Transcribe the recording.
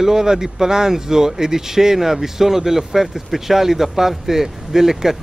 L'ora di pranzo e di cena vi sono delle offerte speciali da parte delle